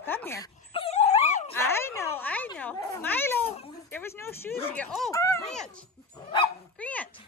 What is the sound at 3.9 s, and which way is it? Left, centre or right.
Speech, centre.